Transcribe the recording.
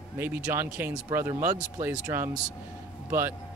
Maybe John Kane's brother Muggs plays drums, but